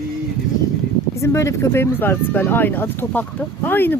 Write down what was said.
Bizim böyle bir köpeğimiz vardı Sibel. Aynı adı Topak'tı. Aynı.